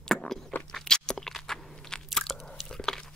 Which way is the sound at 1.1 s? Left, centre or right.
Centre.